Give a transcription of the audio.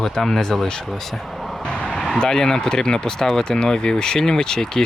Там не залишилося. Далі нам потрібно поставити нові ущільнювачі, які